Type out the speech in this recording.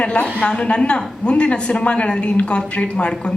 ಎಲ್ಲ ನಾನು ನನ್ನ ಮುಂದಿನ ಸಿನಿಮಾಗಳಲ್ಲಿ ಇನ್ಕಾರ್ಪೊರೇಟ್ ಮಾಡ್ಕೊಂಡು.